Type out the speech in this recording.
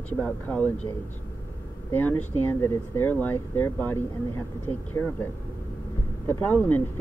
About college age. They understand that it's their life, their body, and they have to take care of it. The problem in